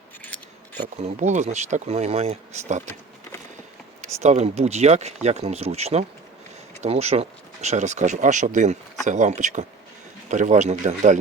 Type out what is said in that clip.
Так воно було, значить, так воно і має стати. Ставимо будь-як, як нам зручно. Тому що, ще раз кажу, H1 — це лампочка переважно для дальньої.